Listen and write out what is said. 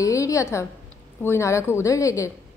Area था, वो इनारा को उधर ले गए।